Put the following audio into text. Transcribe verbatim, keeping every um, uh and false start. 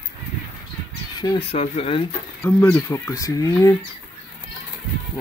شنو السالفة يعني؟ محمد مفقسين.